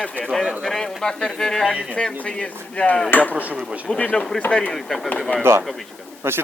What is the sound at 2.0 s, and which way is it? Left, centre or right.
Speech, left.